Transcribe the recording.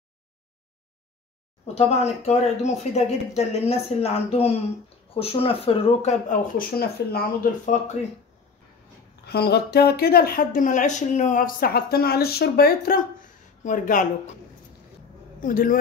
وطبعا الكوارع دي مفيدة جدا للناس اللي عندهم خشونة في الركب أو خشونة في العمود الفقري. هنغطيها كده لحد ما العيش اللي حطينا عليه الشوربة يطرى وارجع لكم. ودلوقتي.